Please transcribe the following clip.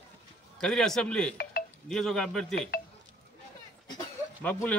Kadiri assembly నియోజకవర్గ అభ్యర్థి మక్బూల్.